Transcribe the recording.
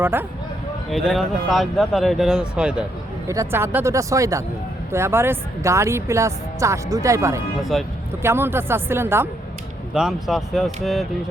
ওটা? এইটার আছে 4 দাঁত আর এইটার আছে 6 দাঁত। এটা 4 দাঁত, ওটা 6 দাঁত। তো এভারেজ গাড়ি প্লাস চাষ দুইটাই পারে। হ্যাঁ, তো কেমনটা চাচ্ছিলেন দাম? দাম চাচ্ছে হচ্ছে 300।